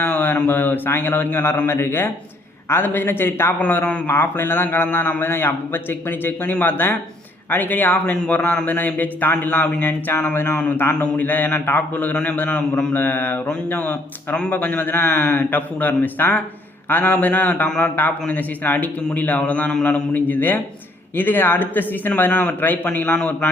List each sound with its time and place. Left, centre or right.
0.0 s a man's voice: left
3.6 s a man's voice: left
12.9 s speech: left
23.1 s a man's voice: centre